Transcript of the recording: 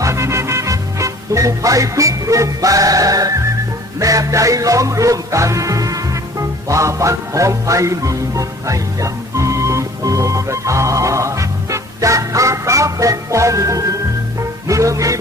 สู้ภัยทุกรูปแบบ แนบใจล้อมร่วมกัน ฝ่าฟันของภัยมีให้ยำยีปวงประชา จะอาสาปกป้อง เมื่อมี